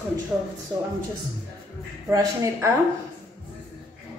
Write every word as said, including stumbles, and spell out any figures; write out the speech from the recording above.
Control. So I'm just brushing it out.